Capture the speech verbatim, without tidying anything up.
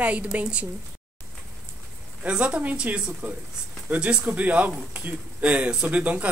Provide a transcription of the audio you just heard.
Traído Bentinho. É exatamente isso, colegas. Eu descobri algo que, é, sobre Dom.